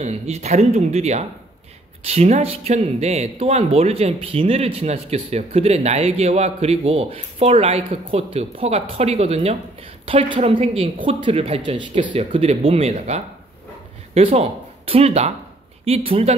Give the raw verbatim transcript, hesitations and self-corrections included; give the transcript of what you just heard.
이제 다른 종들이야. 진화시켰는데 또한 뭐를 지은 비늘을 진화시켰어요. 그들의 날개와 그리고 fur-like coat, fur가 털이거든요. 털처럼 생긴 코트를 발전시켰어요. 그들의 몸에다가. 그래서 둘 다, 이 둘 다.